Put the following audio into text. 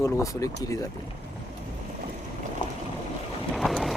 Toll वसुली केली जाते.